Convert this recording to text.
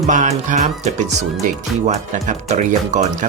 บาลครับจะเป็นศูนย์เด็กที่วัดนะครับ เตรียมก่อนครับ